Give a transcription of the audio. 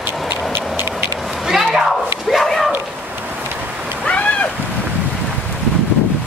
We gotta go! We gotta go! Ah!